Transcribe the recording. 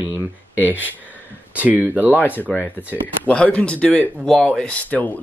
Cream-ish to the lighter grey of the two. We're hoping to do it while it's still